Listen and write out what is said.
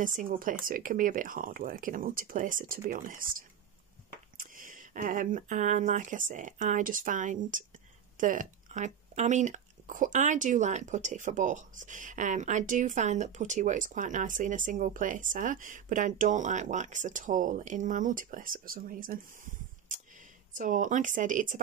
A single placer, it can be a bit hard work in a multiplacer, to be honest. And like I say, I just find that I mean, I do like putty for both. I do find that putty works quite nicely in a single placer, but I don't like wax at all in my multiplacer for some reason. So, like I said, it's about